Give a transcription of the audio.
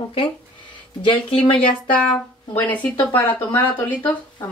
¿Ok? Ya el clima ya está buenecito para tomar atolitos.